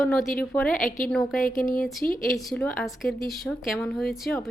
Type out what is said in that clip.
নদীর উপরে একটি নৌকা এঁকে নিয়েছি। এই ছিল আজকের দৃশ্য। কেমন হয়েছে?